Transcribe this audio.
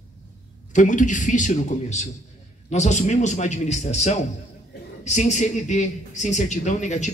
Foi muito difícil no começo. Nós assumimos uma administração sem CND, sem certidão negativa.